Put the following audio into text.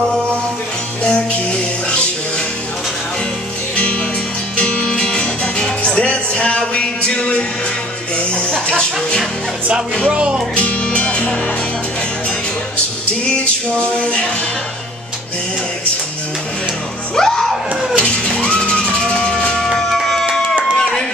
Back in Detroit. 'Cause that's how we do it in Detroit. That's how we roll. So Detroit, make some noise.